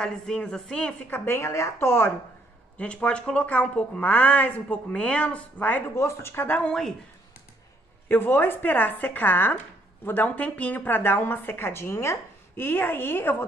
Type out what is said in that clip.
Detalhezinhos assim, fica bem aleatório. A gente pode colocar um pouco mais, um pouco menos, vai do gosto de cada um aí. Eu vou esperar secar, vou dar um tempinho pra dar uma secadinha, e aí eu vou